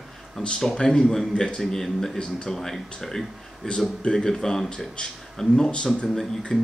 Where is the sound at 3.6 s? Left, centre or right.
Left.